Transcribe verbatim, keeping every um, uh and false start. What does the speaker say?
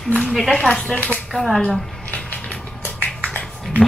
এটা স্বাস্থ্যের পক্ষে ভালো।